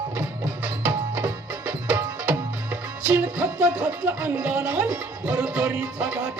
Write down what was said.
चिलखत घातलं अंगाला, भरजरी झगा.